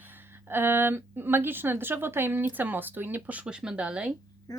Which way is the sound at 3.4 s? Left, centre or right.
Centre.